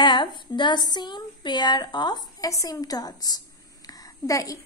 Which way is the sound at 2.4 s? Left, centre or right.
Left.